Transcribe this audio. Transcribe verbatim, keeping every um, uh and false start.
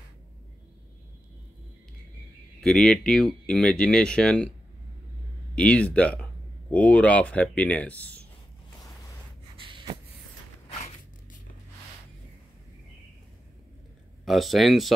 Creative imagination is the core of happiness. A sense.